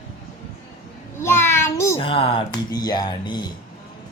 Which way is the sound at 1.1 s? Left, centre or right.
Centre.